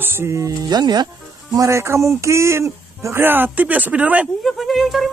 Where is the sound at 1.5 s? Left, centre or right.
Right.